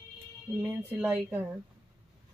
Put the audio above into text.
Main सिलाई का है।